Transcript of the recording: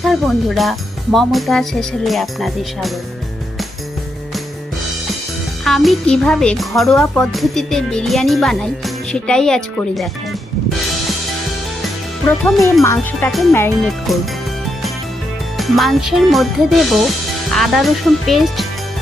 নমস্কার বন্ধুরা, মমতা হেসেলে আপনাদের স্বাগত। আমি কিভাবে ঘরোয়া পদ্ধতিতে বিরিয়ানি বানাই সেটাই আজ করে দেখাই। প্রথমে মাংসটাকে ম্যারিনেট করব। মাংসের মধ্যে দেব আদা রসুন পেস্ট।